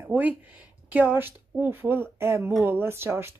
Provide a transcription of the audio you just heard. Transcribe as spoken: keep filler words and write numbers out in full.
Ujë. Kjo është ufull e mollës që është.